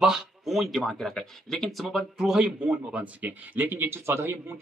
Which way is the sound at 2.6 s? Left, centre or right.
Right.